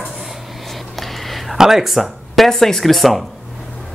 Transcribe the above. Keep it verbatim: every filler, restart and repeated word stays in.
Alexa, peça a inscrição.